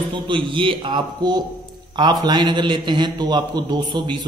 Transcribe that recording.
दोस्तों तो ये आपको ऑफलाइन अगर लेते हैं तो आपको 220।